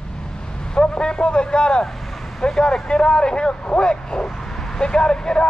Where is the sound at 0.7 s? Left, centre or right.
Left.